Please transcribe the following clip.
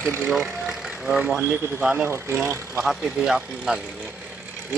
जो मोहल्ले की दुकानें होती हैं वहाँ पे भी आप ना लीजिए।